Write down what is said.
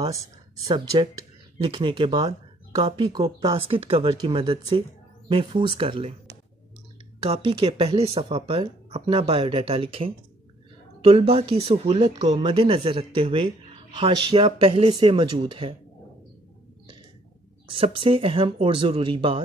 Subject लिखने के बाद कॉपी को प्लास्टिक कवर की मदद से महफूज कर लें। कॉपी के पहले सफ़ा पर अपना बायोडाटा लिखें। तुलबा की सहूलत को मद्देनज़र रखते हुए हाशिया पहले से मौजूद है। सबसे अहम और ज़रूरी बात।